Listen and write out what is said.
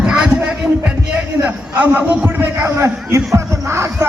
ಕಾಸಿನಾಗಿನ ಪೆಟ್ಟಿಗೆಯಾಗಿಂದ ಆ ಮಗು ಕುಡ್ಬೇಕಾದ್ರೆ 24.